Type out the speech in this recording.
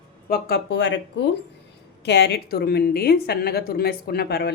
ఒక కప్పు వరకు క్యారెట్ తురుమండి, సన్నగా తురిమేసుకున్న పర్వాలేదు.